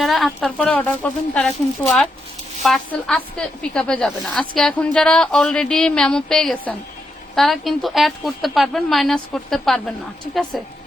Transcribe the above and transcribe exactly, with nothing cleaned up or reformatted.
যারা আটটার পরে অর্ডার করবেন তারা কিন্তু আর পার্সেল আজকে পিক আপে যাবে না। আজকে এখন যারা অলরেডি মেমো পেয়ে গেছেন তারা কিন্তু অ্যাড করতে পারবেন, মাইনাস করতে পারবেন না, ঠিক আছে?